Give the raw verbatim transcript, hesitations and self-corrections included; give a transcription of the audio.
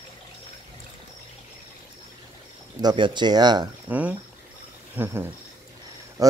너 몇째야? 응?